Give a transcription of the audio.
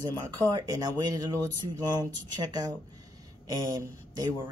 In my cart, and I waited a little too long to check out, and they were